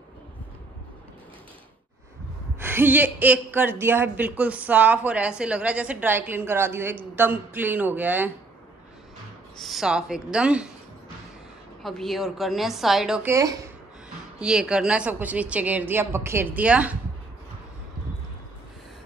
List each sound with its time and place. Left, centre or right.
2.6 s speech: centre
9.6 s a woman's voice: centre
11.8 s a woman's voice: centre